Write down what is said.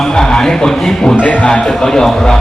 อาหารให้คนญี่ปุ่นได้ทานจนเขายอมรับ